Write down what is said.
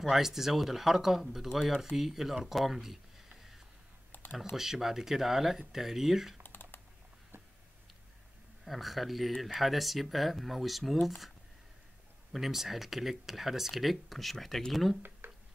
وعايز تزود الحركة بتغير في الأرقام دي. هنخش بعد كده على التقرير، هنخلي الحدث يبقى mouse move، ونمسح ال click، الحدث click مش محتاجينه.